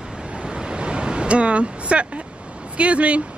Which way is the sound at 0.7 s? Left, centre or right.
Right.